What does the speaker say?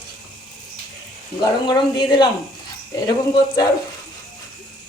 গরম গরম দিয়ে দিলাম, এরকম করছে আর।